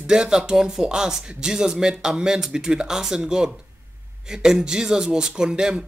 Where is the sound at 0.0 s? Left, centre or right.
Centre.